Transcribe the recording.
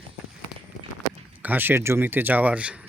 ঘাসের জমিতে যাওয়ার।